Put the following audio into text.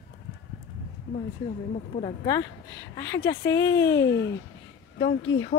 Vamos a ver si los vemos por acá. ¡Ah, ya sé! Don Quijote.